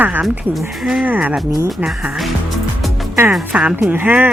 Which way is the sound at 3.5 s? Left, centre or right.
Right.